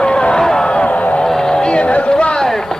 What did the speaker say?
Ian has arrived.